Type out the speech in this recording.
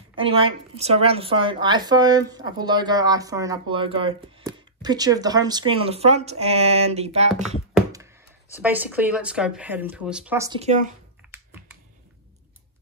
Anyway, so around the phone, iPhone, Apple logo, iPhone, Apple logo, picture of the home screen on the front and the back. So basically, let's go ahead and pull this plastic here.